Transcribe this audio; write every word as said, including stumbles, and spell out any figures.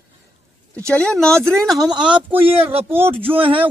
तो चलिए नाजरीन, हम आपको ये रिपोर्ट जो है।